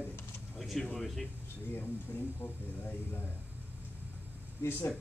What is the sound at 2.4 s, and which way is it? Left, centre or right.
Speech, left.